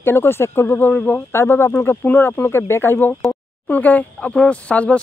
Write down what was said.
কেনেকৈ চেক কৰিব পাৰিব, তাৰ বাবে আপোনালোকে পুনৰ বেক আহিব। আপোনালোকে আপোনাৰ চাৰ্চ বাৰ।